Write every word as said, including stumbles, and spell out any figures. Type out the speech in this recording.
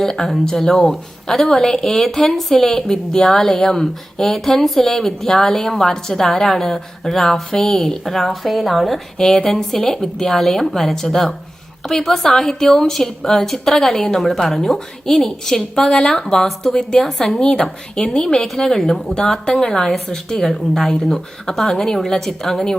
Angelo. അതുപോലെ ഏഥൻസിലെ വിദ്യാലയം, ഏഥൻസിലെ വിദ്യാലയം വരച്ചത് ആരാണ്? റാഫേൽ. റാഫേലാണ് ഏഥൻസിലെ വിദ്യാലയം വരച്ചത്. അപ്പൊ ഇപ്പോൾ സാഹിത്യവും ശില്പ ചിത്രകലയും നമ്മൾ പറഞ്ഞു. ഇനി ശില്പകല, വാസ്തുവിദ്യ, സംഗീതം എന്നീ മേഖലകളിലും ഉദാത്തങ്ങളായ സൃഷ്ടികൾ ഉണ്ടായിരുന്നു. അപ്പൊ അങ്ങനെയുള്ള അങ്ങനെയുള്ള.